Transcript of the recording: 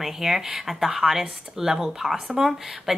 My hair at the hottest level possible. But